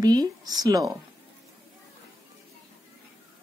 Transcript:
Be slow.